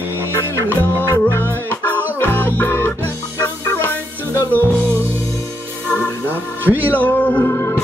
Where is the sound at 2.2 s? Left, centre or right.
Left.